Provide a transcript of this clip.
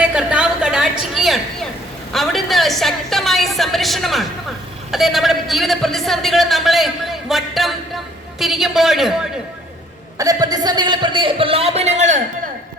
കർത്താവ് കടാക്ഷിക്കുകയാണ്. അവിടുന്ന് ശക്തമായ സംരക്ഷണമാണ്. അതെ, നമ്മുടെ ജീവിത പ്രതിസന്ധികൾ നമ്മളെ വട്ടം തിരിക്കുമ്പോൾ, അതെ, പ്രതിസന്ധികൾ, പ്രലോഭനങ്ങള്.